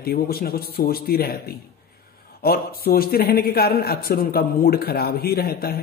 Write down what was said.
वो कुछ ना कुछ सोचती रहती और सोचते रहने के कारण अक्सर उनका मूड खराब ही रहता है।